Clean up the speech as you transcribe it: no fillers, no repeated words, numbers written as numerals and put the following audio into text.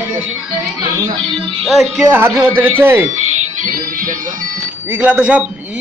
এই কে হাতি বাচ্চা গেছে? এগুলা তো সব।